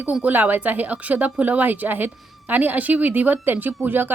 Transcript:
कुंकू लावायचं आहे, अक्षदा फुलं व्हायची आहेत आणि अशी विधिवत त्यांची पूजा.